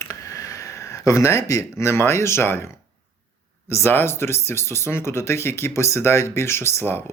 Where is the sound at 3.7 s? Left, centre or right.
Left.